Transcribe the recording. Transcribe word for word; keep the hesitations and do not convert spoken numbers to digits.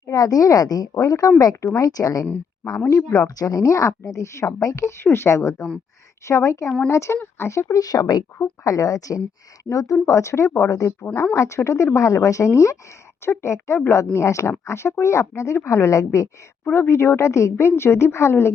Radhe Radhe, welcome back to my channel Mamoni blog চ্যানেলে আপনাদের সবাইকে সুস্বাগতম। সবাই কেমন আছেন? আশা করি সবাই খুব ভালো আছেন। নতুন বছরে বড়দের প্রণাম আর ছোটদের ভালোবাসা নিয়ে ছোট্ট একটা ব্লগ নিয়ে আসলাম। আশা করি আপনাদের ভালো লাগবে। পুরো ভিডিওটা দেখবেন, যদি ভালো লাগে।